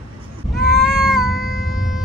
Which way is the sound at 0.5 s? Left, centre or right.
Centre.